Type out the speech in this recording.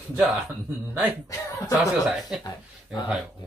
じゃあ、ない、探してください。はい。はい。